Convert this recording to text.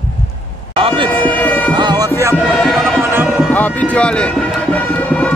Hawapiti. Hawapiti wale.